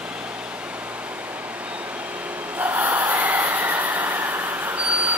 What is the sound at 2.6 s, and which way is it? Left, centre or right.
Train, right.